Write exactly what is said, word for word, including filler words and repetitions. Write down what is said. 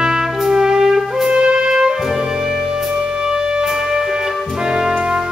(no speech)